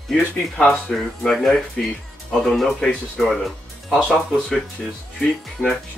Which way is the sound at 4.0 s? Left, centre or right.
Centre.